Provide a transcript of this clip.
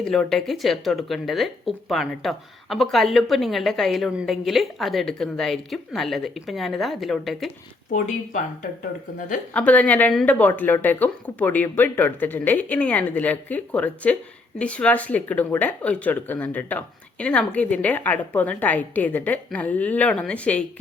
ഇതിലോട്ടേക്ക് ചേർത്ത് കൊടുക്കേണ്ടത് ഉപ്പാണ് കേട്ടോ. അപ്പോൾ കല്ലുപ്പ് നിങ്ങളുടെ കയ്യിലുണ്ടെങ്കിൽ അത് എടുക്കുന്നതായിരിക്കും നല്ലത്. ഇപ്പം ഞാനിതാ ഇതിലോട്ടേക്ക് പൊടിയുപ്പാണ് കേട്ടോ ഇട്ട് കൊടുക്കുന്നത്. അപ്പോൾ ഞാൻ 2 ബോട്ടിലോട്ടേക്കും പൊടിയുപ്പ് ഇട്ട് കൊടുത്തിട്ടുണ്ട്. ഇനി ഞാനിതിലേക്ക് കുറച്ച് ഡിഷ് വാഷ് ലിക്വിഡും കൂടെ ഒഴിച്ചു കൊടുക്കുന്നുണ്ട് കേട്ടോ. ഇനി നമുക്ക് ഇതിന്റെ അടപ്പൊന്ന് ടൈറ്റ് ചെയ്തിട്ട് നല്ലോണം ഒന്ന് ഷെയ്ക്ക്